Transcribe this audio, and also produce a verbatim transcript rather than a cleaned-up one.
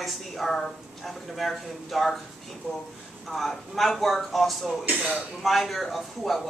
Obviously are African American dark people. Uh, my work also is a reminder of who I was.